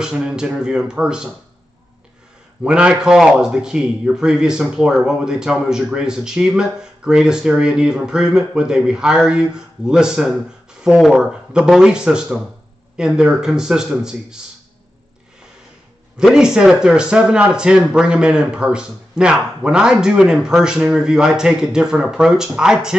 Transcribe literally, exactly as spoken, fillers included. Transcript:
In to interview in person. When I call is the key. Your previous employer, what would they tell me was your greatest achievement, greatest area in need of improvement? Would they rehire you? Listen for the belief system and their consistencies. Then he said, if they're a seven out of ten, bring them in in person. Now, when I do an in-person interview, I take a different approach. I tend